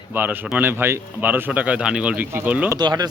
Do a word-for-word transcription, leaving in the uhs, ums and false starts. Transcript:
বারোশো। মানে ভাই বারোশো টাকায় ধান ইগল বিক্রি করলো। তো হাটের।